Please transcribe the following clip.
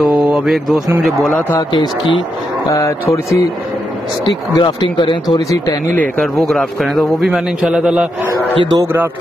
तो अभी एक दोस्त ने मुझे बोला था कि इसकी थोड़ी सी स्टिक ग्राफ्टिंग करें, थोड़ी सी टहनी लेकर वो ग्राफ्ट करें, तो वो भी मैंने इंशाअल्लाह ताला ये दो ग्राफ्ट।